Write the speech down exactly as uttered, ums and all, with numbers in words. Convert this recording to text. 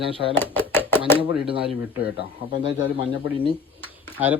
ഞാൻ ശകലം മഞ്ഞപ്പൊടി ഇടുന്ന കാര്യം വിട്ടു കേട്ടോ. അപ്പോൾ എന്താ വെച്ചാൽ മഞ്ഞപ്പൊടി ഇനി അര.